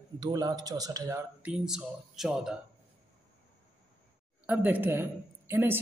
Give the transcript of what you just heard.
2,64,314। अब देखते हैं NIC।